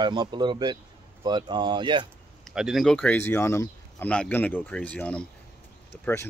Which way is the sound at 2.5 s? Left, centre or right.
Centre.